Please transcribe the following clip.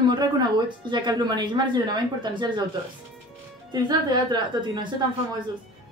Molt reconeguts, ja que l'humanisme els hi donava importància als autors. Dins del teatre, tot i no ser tan famosos,